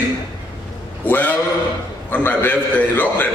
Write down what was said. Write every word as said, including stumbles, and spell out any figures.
Well on my birthday, long.